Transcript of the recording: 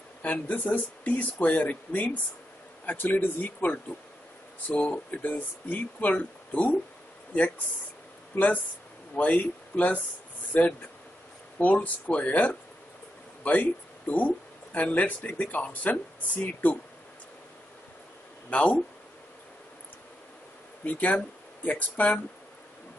And this is t square, it means actually it is equal to. So it is equal to x plus y plus z whole square by 2, and let's take the constant C2. Now we can expand